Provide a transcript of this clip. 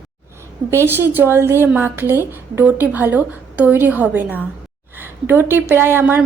বেশি জল দিয়ে মাখলে ডোটি ভালো তৈরি হবে না। ডোটি প্রায় আমার।